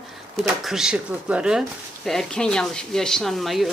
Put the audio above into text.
Bu da kırışıklıkları ve erken yaşlanmayı.